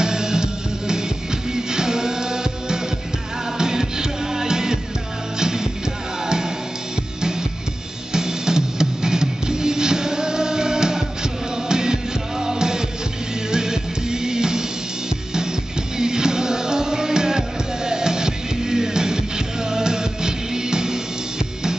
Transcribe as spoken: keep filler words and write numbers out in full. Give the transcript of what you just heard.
Peter, I've been trying not to die. Peter, something's always smearing me. Peter, oh yeah, let me in eternity.